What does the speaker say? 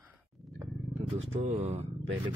तो दोस्तों पहले।